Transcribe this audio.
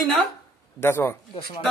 महीना? 10वां। 10वां।